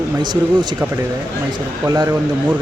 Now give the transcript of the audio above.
ಮೈಸೂರಿಗೂ ಸಿಕ್ಕಾಪಟ್ಟೆ ಇದೆ. ಮೈಸೂರು, ಕೋಲಾರ ಒಂದು 3.